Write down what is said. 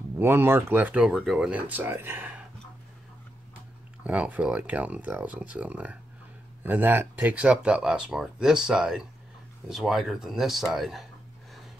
One mark left over going inside. I don't feel like counting thousandths on there. And that takes up that last mark. This side is wider than this side.